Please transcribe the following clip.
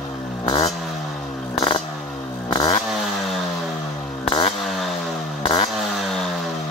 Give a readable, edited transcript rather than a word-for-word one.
(no speech)